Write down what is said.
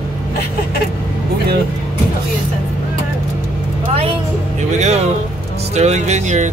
Booyah. Bye. Here we go. Sterling Vineyard.